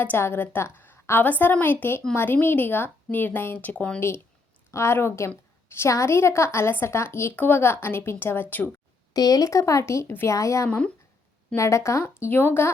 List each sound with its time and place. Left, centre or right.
0.0 s a woman's voice: left
4.7 s a woman's voice: left
9.1 s speech: left
10.7 s speech: left
11.5 s a woman's voice: left